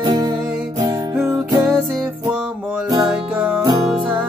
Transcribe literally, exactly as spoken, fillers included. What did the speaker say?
Who cares if one more light goes out?